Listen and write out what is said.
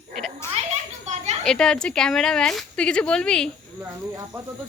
এটা হচ্ছে ক্যামেরাম্যান। তুই কিছু বলবি? না, আমি আপাতত।